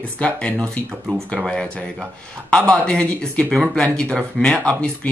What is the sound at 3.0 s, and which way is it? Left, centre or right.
Speech, left.